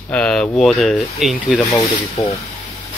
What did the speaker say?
water into the motor before.